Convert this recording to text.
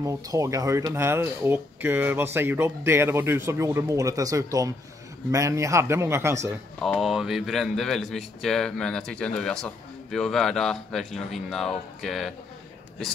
Mot Hagahöjden här och vad säger du om det? Det var du som gjorde målet dessutom. Men ni hade många chanser. Ja, vi brände väldigt mycket, men jag tyckte ändå vi var värda verkligen att vinna och vi